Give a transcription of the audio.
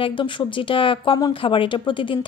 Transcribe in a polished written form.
একদম সবজিটা কমন খাবার, এটা প্রতিদিন।